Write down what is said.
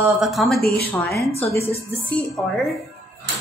Accommodation. So this is the CR.